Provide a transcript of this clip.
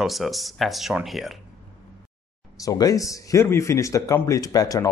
Trousers as shown here. So guys, here we finish the complete pattern.